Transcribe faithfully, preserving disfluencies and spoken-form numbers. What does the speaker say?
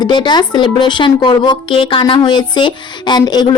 বার্থডেটা celebration করব। Cake আনা হয়েছে অ্যান্ড এগুলো।